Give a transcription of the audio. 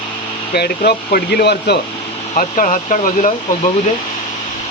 पॅडक्रॉप पडगिलवारचं. हात काढ, हात काढ बाजूला, बघू दे.